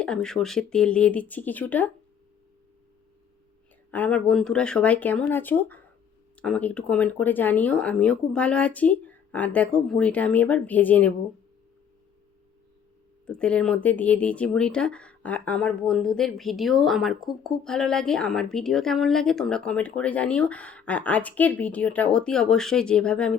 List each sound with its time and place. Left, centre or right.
0.0 s speech: centre
3.9 s speech: centre
13.2 s speech: centre